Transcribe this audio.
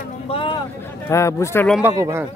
হ্যাঁ, বুঝতে লম্বা খুব। হ্যাঁ।